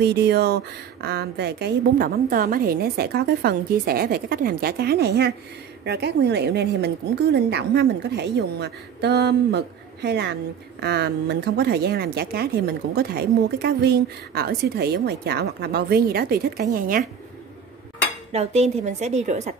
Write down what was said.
Video về cái bún đậu mắm tôm thì nó sẽ có cái phần chia sẻ về cái cách làm chả cá này ha. Rồi các nguyên liệu này thì mình cũng cứ linh động ha, mình có thể dùng tôm, mực, hay là mình không có thời gian làm chả cá thì mình cũng có thể mua cái cá viên ở siêu thị, ở ngoài chợ hoặc là bò viên gì đó tùy thích cả nhà nha. Đầu tiên thì mình sẽ đi rửa sạch.